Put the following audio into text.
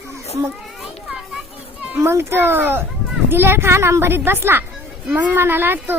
मग तो दिलेर खान अंबारीत बसला. मग म्हणाला तो.